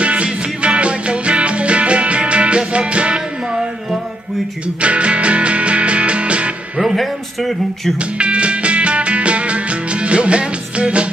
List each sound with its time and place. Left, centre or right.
0.0 s music: right
4.8 s music: right
6.8 s a sound: centre
8.0 s music: right